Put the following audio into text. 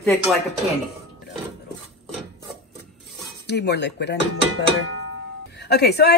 Thick like a penny. Need more liquid. I need more butter. Okay, so I